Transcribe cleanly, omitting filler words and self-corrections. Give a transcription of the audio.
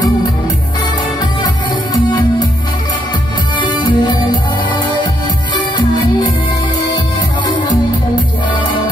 Thuyền ơi hãy đi sóng nơi chân trời.